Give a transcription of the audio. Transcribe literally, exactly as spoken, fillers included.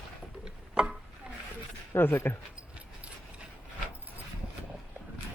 No, it's okay.